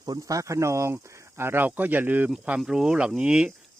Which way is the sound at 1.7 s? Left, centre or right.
Right.